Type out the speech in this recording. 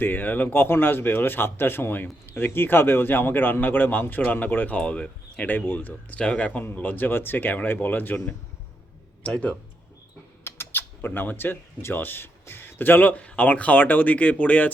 বললাম কখন আসবে? বলে 7টার সময়। বলছে কী খাবে? বলছে আমাকে রান্না করে মাংস রান্না করে খাওয়াবে, এটাই বলতো। যাই হোক, এখন লজ্জা পাচ্ছে ক্যামেরায় বলার জন্যে, তাই তো। ওর নাম হচ্ছে যশ। তো চলো, আমার খাওয়াটা ওদিকে পড়ে আছে।